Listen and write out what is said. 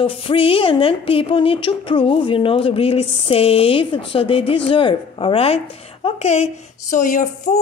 So free, and then people need to prove, you know, to really save, so they deserve, all right? Okay, so your